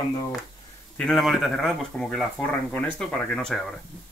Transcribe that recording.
Cuando tienen la maleta cerrada, pues como que la forran con esto para que no se abra.